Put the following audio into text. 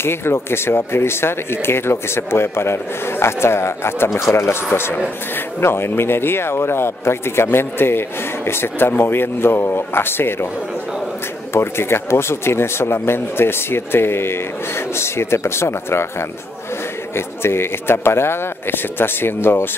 Qué es lo que se va a priorizar y qué es lo que se puede parar hasta mejorar la situación. No, en minería ahora prácticamente se están moviendo a cero, porque Casposo tiene solamente siete personas trabajando. Está parada, se está haciendo, se